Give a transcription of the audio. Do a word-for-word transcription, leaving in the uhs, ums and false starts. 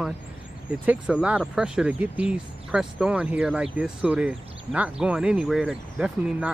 It takes a lot of pressure to get these pressed on here like this, so they're not going anywhere. They're definitely not.